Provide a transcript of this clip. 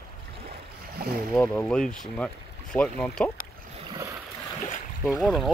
A lot of leaves and that floating on top. But what an